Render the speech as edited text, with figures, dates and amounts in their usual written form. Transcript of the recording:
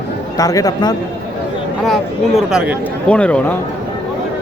Target আপনার? আমার 15 target. 15 না?